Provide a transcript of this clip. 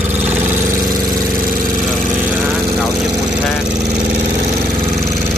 เครื่องดีนะฮะเก่าญี่ปุ่นแท้